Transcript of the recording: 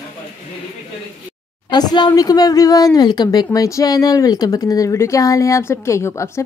अस्सलाम वालेकुम everyone, welcome back my channel, welcome back another video। क्या हाल है आप सबके? I hope आप सब।